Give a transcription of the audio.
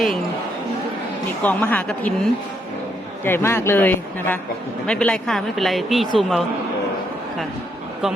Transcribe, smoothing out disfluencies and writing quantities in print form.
ง มีกองมหากฐิน ใหญ่มากเลยนะคะ ไม่เป็นไรค่ะ ไม่เป็นไร พี่ซูมเอา ค่ะ กอง